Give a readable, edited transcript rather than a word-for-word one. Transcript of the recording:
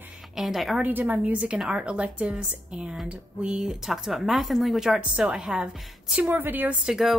And I already did my music and art electives, and we talked about math and language arts, so I have two more videos to go.